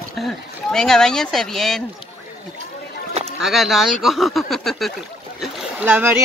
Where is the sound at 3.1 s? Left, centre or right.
Right.